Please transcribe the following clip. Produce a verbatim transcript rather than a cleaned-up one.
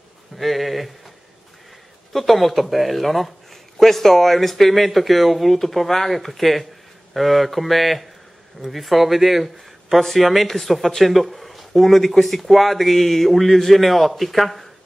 E tutto molto bello, no? Questo è un esperimento che ho voluto provare perché, eh, come vi farò vedere prossimamente, sto facendo uno di questi quadri, un'illusione ottica.